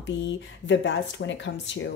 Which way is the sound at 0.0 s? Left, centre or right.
Left.